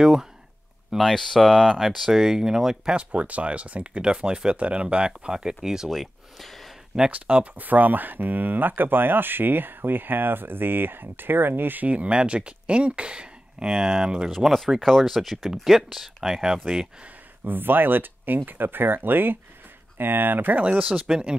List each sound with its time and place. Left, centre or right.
0.0 s speech: centre
1.1 s speech: centre
1.7 s speech: centre
3.0 s speech: right; by 5.9 s centre
5.9 s speech: centre
7.1 s speech: right
11.9 s speech: right; by 14.6 s centre
14.8 s speech: centre
17.5 s speech: right
20.5 s speech: right